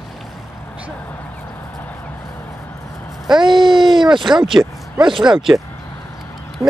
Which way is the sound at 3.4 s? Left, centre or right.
Right.